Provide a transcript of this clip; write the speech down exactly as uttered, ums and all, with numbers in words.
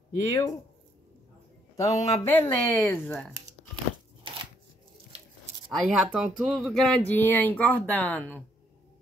Viu? Tão uma beleza. Aí já estão tudo grandinha, engordando.